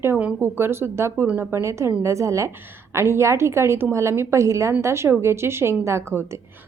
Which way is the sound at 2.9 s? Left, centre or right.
Right.